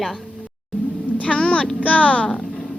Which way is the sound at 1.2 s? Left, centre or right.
Left.